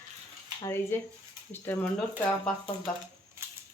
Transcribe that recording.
আর এই যে মিস্টার মন্ডল, পাঁচ পাঁচ দাও।